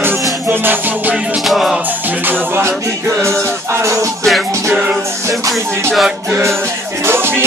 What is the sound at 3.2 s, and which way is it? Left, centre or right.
Music, right.